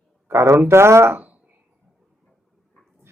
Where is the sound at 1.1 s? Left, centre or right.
Right.